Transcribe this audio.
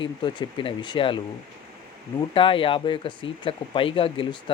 టీంతో చెప్పిన విషయాలు 151 సీట్లకు పైగా గెలుస్తారు.